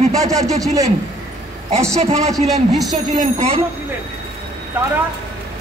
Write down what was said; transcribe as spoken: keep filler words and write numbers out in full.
কৃপাচার্য ছিলেন, অশ্বত্থামা ছিলেন, ভীষ্ম ছিলেন, কর্ণ ছিলেন, তারা।